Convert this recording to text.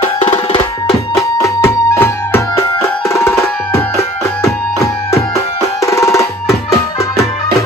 (no speech)